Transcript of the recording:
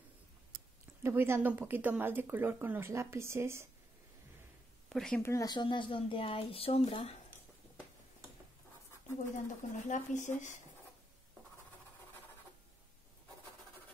Le voy dando un poquito más de color con los lápices. Por ejemplo, en las zonas donde hay sombra, le voy dando con los lápices.